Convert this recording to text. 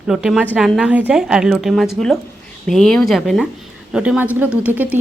লোটে মাছ রান্না হয়ে যায় আর লোটে মাছগুলো ভেঙেও যাবে না। লোটে মাছগুলো 2 থেকে 3।